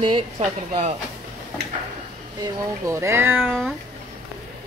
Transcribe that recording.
Talking about it won't go down.